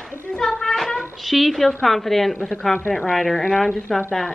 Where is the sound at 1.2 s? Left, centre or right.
Centre.